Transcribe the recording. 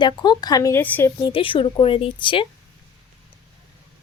দেখো খামিরের শেপ নিতে শুরু করে দিচ্ছে।